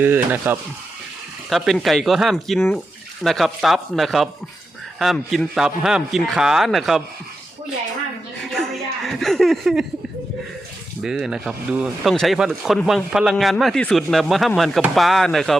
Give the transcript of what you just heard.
นะครับ ถ้าเป็นไก่ก็ห้ามกินนะครับ ตับนะครับ ห้ามกินตับห้ามกินขานะครับ ผู้ใหญ่ห้ามกินเคี้ยวไม่ได้ เด้อนะครับ ดูต้องใช้คนพลังงานมากที่สุดนะมาห้ามหันกับปลานะครับ